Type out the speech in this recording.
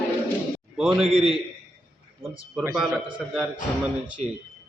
భువనగిరి పురపాలక సంఘానికి సంబంధించి.